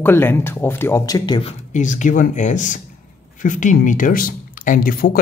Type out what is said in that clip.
Focal length of the objective is given as 15 meters and the focal